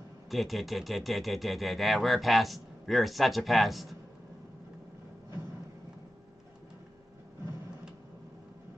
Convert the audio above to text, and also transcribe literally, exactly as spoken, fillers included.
We're a pest. We are such a pest.